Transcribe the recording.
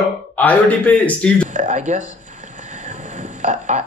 IoT पे Steve I guess.